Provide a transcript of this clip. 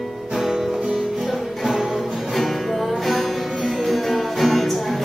คำตอบว่ารักนั้นคืออะไรใจ